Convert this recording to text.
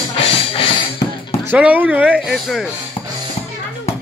Solo uno, ¿eh? Eso es.